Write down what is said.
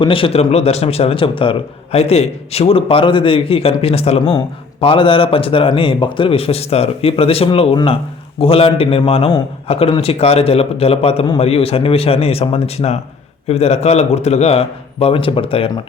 పుణ్యక్షేత్రంలో దర్శనమిచ్చారని చెబుతారు. అయితే శివుడు పార్వతీదేవికి కనిపించిన స్థలము పాలధార పంచధార అని భక్తులు విశ్వసిస్తారు. ఈ ప్రదేశంలో ఉన్న గుహలాంటి నిర్మాణము, అక్కడి నుంచి కారే జలపాతము మరియు సన్నివేశాన్ని సంబంధించిన వివిధ రకాల గుర్తులుగా భావించబడతాయి అన్నమాట.